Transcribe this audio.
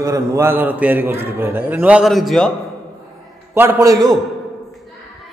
ଘର ନୂଆ ଘର ତିଆରି କରୁଛନ୍ତି ପୁରା। ଏଇଟା ନୂଆ ଘର କି ଝିଅ? କୁଆଡ଼େ ପଳେଇଲୁ?